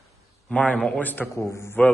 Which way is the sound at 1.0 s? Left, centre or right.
Left.